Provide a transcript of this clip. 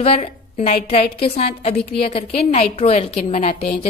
Silver nitrite के साथ अभिक्रिया करके नाइट्रोएल्केन बनाते हैं।